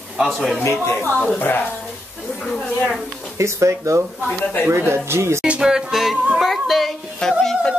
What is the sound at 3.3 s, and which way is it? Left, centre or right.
Speech, right.